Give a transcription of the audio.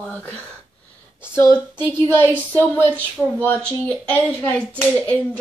So thank you guys so much for watching, and if you guys did enjoy.